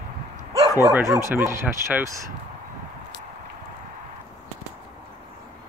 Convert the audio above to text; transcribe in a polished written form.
4-bedroom semi-detached house.